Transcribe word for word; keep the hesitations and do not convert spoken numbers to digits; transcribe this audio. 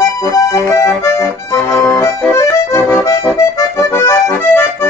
(no speech)